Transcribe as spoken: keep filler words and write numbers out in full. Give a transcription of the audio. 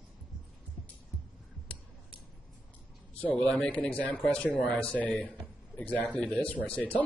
So will I make an exam question where I say exactly this, where I say, tell